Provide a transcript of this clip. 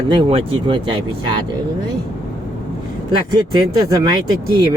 ในหัวจิตหัวใจพี่ชาติเอ้ย และคือเห็นแต่สมัยตะกี้